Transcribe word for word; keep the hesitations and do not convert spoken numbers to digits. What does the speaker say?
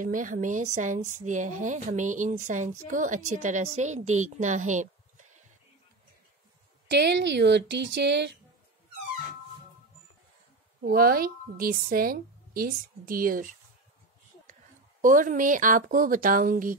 में हमें साइंस दिए हैं, हमें इन साइंस को अच्छी तरह से देखना है। Tell your teacher why this sign is there. और मैं आपको बताऊंगी।